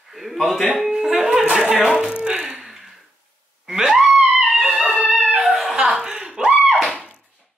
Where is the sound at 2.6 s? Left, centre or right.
Centre.